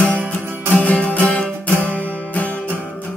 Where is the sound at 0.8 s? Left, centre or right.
Left.